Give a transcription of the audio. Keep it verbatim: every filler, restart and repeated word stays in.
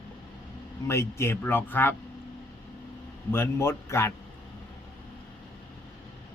ไม่เจ็บหรอกครับ เหมือนมดกัด